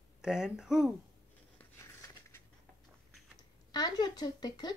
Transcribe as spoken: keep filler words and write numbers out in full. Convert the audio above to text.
Then who? Andrew took the cookie.